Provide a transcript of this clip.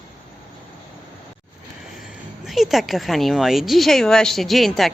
No i tak, kochani moi, dzisiaj właśnie dzień taki.